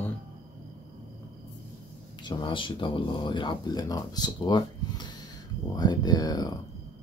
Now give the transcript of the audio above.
عشان ما عادش ولا يلعب بالإناء بالسطوع. وهيدي.